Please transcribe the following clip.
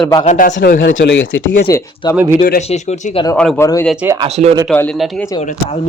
বাগানটা আছে না, ওইখানে চলে গেছে, ঠিক আছে। তো আমি ভিডিওটা শেষ করছি, কারণ অনেক বড় হয়ে যাচ্ছে। আসলে ওটা টয়লেট না, ঠিক আছে, ওটা তাল।